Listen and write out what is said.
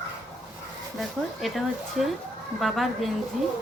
দেখো, এটা হচ্ছে বাবার গেঞ্জি।